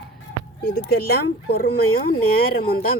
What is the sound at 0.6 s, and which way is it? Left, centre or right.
Speech, left.